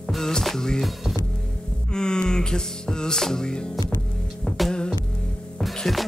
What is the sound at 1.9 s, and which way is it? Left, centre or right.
Music, centre.